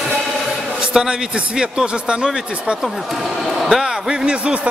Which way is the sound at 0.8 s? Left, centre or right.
Centre.